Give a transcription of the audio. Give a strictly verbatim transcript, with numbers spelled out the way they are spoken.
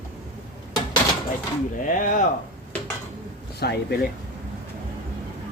ได้ที่แล้ว ใส่ไปเลย